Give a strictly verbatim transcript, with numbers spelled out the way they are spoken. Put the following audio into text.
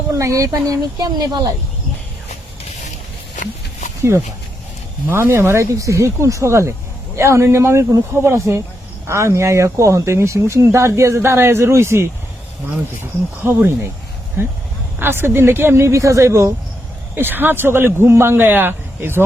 খবর নাই, এই পানি আমি কেমনে পালাই? কি ব্যাপার, মামি আমার আইতে গেছে হে কোন সকালে, এখন এনে মামির কোনো খবর আছে? আমি আইয়া কখন তো মিশিং মুশিং দাঁড় দিয়া যে দাঁড়ায় যে রইছি, মামি তো কোনো খবরই নাই। হ্যাঁ, আজকের দিনটা কি এমনি বিথা যাইব? এই সাত সকালে ঘুম ভাঙ্গায়া এই।